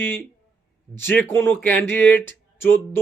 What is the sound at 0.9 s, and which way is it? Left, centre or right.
Speech, centre.